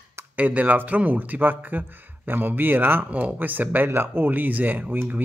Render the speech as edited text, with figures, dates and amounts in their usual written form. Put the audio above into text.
E dell'altro multipack abbiamo Viera, oh, questa è bella, Olise, Wing.